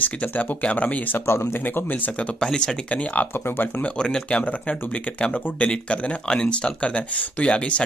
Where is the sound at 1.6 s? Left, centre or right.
Left; by 2.8 s centre.